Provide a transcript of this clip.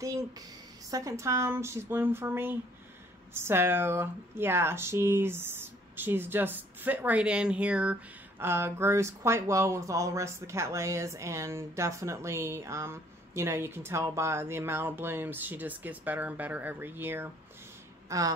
think, second time she's bloomed for me. So yeah, she's just fit right in here. Grows quite well with all the rest of the Cattleyas, and definitely, you know, you can tell by the amount of blooms, she just gets better and better every year.